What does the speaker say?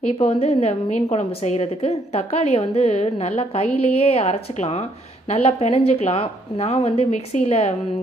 இப்போ வந்து இந்த மீன் குழம்பு செய்கிறதுக்கு தக்காளியை வந்து நல்லா கையிலேயே அரைச்சிக்கலாம், நல்லா பிணைஞ்சிக்கலாம். நான் வந்து மிக்சியில்.